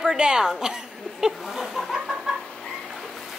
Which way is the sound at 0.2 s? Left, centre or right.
Centre.